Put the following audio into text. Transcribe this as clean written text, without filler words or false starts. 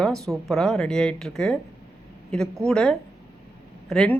சூப்பராக ரெடி ஆகிட்டுருக்கு. இது கூட 2.